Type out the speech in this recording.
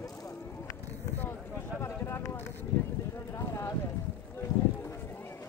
To zvyšovat granule.